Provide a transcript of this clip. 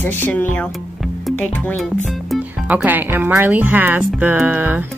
The chenille. They're twins. Okay, and Marley has the